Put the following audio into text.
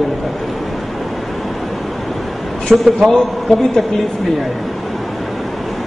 का तेल। शुद्ध खाओ, कभी तकलीफ नहीं आएगी।